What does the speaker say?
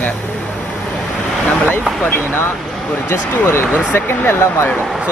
நம்ம லைஃப் பார்த்தீங்கன்னா ஒரு ஜஸ்ட்டு ஒரு செகண்டில் எல்லாம் மாறிடும். ஸோ.